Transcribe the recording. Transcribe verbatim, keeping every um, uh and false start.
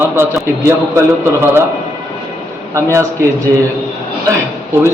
ঈদগাহ ফুকালি উত্তরপাড়া। আমি আজকে যে অভিযোগ।